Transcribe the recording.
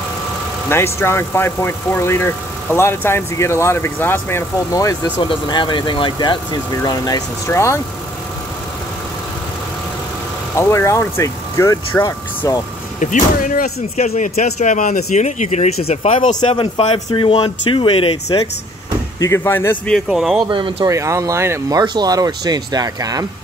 Nice strong 5.4 liter. A lot of times you get a lot of exhaust manifold noise. This one doesn't have anything like that. It seems to be running nice and strong. All the way around, it's a good truck. So if you are interested in scheduling a test drive on this unit, you can reach us at 507-531-2886. You can find this vehicle and all of our inventory online at marshallautoexchange.com.